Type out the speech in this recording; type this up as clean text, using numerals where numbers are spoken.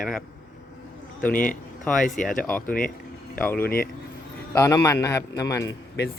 นะครับ ตรงนี้ท่อไอเสียจะออกตรงนี้จะออกรูนี้ ต่อน้ำมันนะครับ น้ำมันเบน